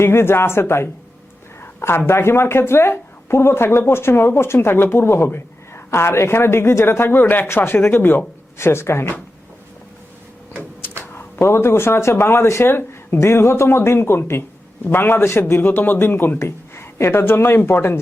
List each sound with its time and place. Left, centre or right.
0.0 s speech: left
1.6 s a sound: left
2.0 s speech: left
8.5 s speech: left
11.2 s a man's voice: left